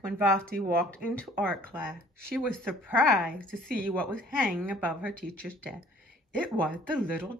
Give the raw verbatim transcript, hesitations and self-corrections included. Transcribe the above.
When Vasti walked into art class, she was surprised to see what was hanging above her teacher's desk. It was the little